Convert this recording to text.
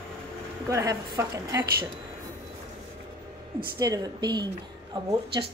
You've got to have a fucking action instead of it being just